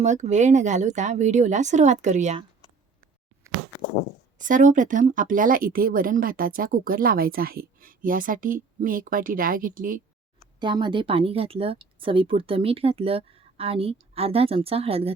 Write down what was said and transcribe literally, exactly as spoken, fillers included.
मग वेळ न घालवता व्हिडिओला सुरुवात करूया. सर्वप्रथम आपल्याला इथे वरण भाताचा कुकर लावायचा आहे. यासाठी मी एक वाटी डाळ घेतली, त्यामध्ये पाणी घातलं, चवीपुरतं मीठ घातलं आणि अर्धा चमचा हळद घातली.